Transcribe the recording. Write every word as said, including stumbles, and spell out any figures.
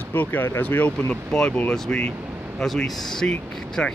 Book out, as we open the Bible, as we as we seek to